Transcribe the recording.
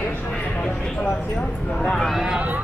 Colazione?